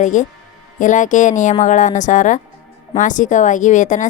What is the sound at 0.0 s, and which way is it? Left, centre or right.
A woman's voice, left.